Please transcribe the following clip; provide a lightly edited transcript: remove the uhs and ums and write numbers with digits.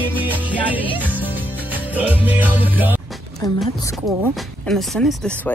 I'm at school and the sun is this way.